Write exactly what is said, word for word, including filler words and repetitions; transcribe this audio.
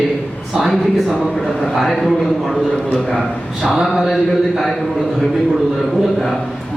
ಸಾಹಿತ್ಯಕ್ಕೆ ಸಂಬಂಧಪಟ್ಟಂತಹ ಕಾರ್ಯಕ್ರಮಗಳನ್ನು ಮಾಡುವುದರ ಮೂಲಕ, ಶಾಲಾ ಕಾಲೇಜುಗಳಲ್ಲಿ ಕಾರ್ಯಕ್ರಮಗಳನ್ನು ಹಮ್ಮಿಕೊಳ್ಳುವುದರ ಮೂಲಕ.